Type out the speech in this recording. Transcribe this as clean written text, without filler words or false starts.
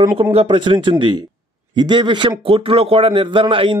ప్రముఖంగా ప్రచురించింది. ఇదే విషయం కోర్టులో కూడా నిర్ధారణ అయింది.